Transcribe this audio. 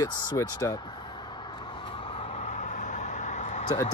Get switched up to a